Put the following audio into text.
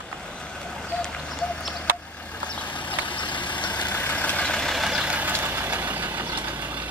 (no speech)